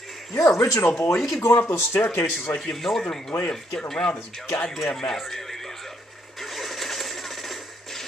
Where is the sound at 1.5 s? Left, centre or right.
Left.